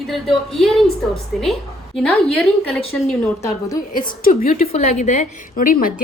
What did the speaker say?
ಇದ್ರದ್ದು ಇಯರಿಂಗ್ಸ್ ತೋರಿಸ್ತೀನಿ. ಇನ್ನ ಇಯರಿಂಗ್ ಕಲೆಕ್ಷನ್ ನೀವು ನೋಡ್ತಾ ಇರ್ಬೋದು, ಎಷ್ಟು ಬ್ಯೂಟಿಫುಲ್ ಆಗಿದೆ ನೋಡಿ. ಮಧ್ಯ.